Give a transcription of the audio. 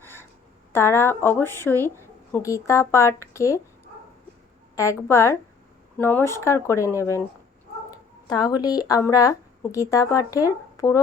তারা অবশ্যই গীতা পাঠকে একবার নমস্কার করে নেবেন, তাহলেই আমরা গীতা পাঠের পুরো।